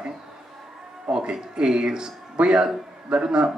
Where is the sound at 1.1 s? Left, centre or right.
Right.